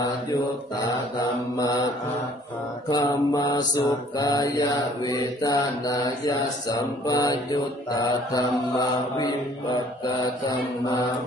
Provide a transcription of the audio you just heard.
Sampayuttā dhammā adukkhamasukhāya vedanāya sampayuttā dhammā vipākadhammā